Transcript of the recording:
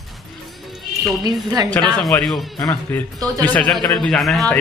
24 घंटा। चलो संगवारी हो, है ना, फिर तो चलो विसर्जन करे भी जाना है। हाँ।